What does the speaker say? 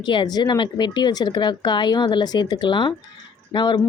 வதக்கியாச்சு. நம்ம வெட்டி வச்சுருக்கிற காயும் அதில் சேர்த்துக்கலாம். நான் ஒரு